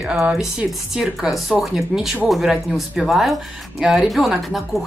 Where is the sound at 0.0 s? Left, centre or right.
Centre.